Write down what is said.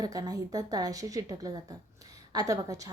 का नाही तर तळाशी चिटकलं जातं. आता बघा, छान.